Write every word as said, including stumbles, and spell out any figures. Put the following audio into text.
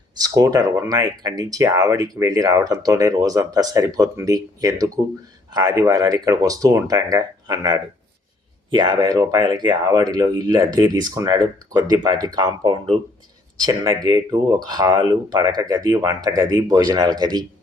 Scooter ఉన్నా ఇక్కడి నుంచి ఆవడికి వెళ్ళి రావడంతోనే రోజంతా సరిపోతుంది. ఎందుకు, ఆదివారాలు ఇక్కడికి వస్తూ ఉంటాంగా అన్నాడు. యాభై రూపాయలకి ఆవడిలో ఇల్లు అద్దెకి తీసుకున్నాడు. కొద్దిపాటి కాంపౌండు, చిన్న గేటు, ఒక హాలు, పడక గది, వంటగది, భోజనాల గది.